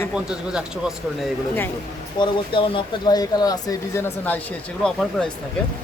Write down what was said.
50 গজ 100 গজ করে নেয় এগুলো কিন্তু। পরবর্তী আবার নক ভাই এই কালার আছে, এই ডিজাইন আছে, নাই শেষ, এগুলো অফার প্রাইস থাকে।